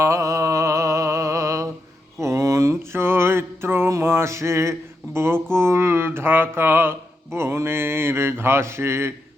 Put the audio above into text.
কোন চৈত্র মাসে বকুল ঢাকা বনের ঘাসে।